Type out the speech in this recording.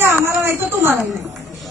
आम्हाला नाही तर तुम्हालाही नाही.